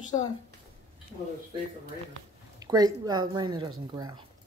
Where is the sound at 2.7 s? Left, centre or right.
Centre.